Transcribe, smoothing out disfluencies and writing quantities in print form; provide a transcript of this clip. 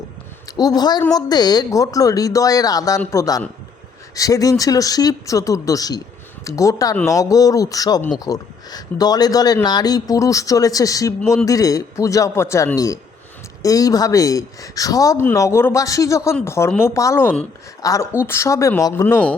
উভয়ের মধ্যে ঘটল হৃদয়ের আদান প্রদান। সেদিন ছিল শিব চতুর্দশী। গোটা নগর উৎসব মুখর। দলে দলে নারী পুরুষ চলেছে শিব মন্দিরে পূজা উপচার নিয়ে। এইভাবে সব নগরবাসী যখন ধর্ম পালন আর উৎসবে মগ্ন,